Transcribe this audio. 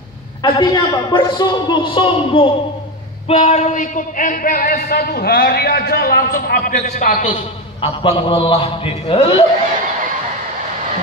Artinya apa? Bersungguh-sungguh. Baru ikut MPLS satu hari aja langsung update status. Abang lelah deh.